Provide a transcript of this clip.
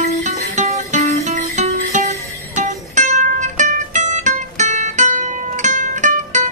(no speech)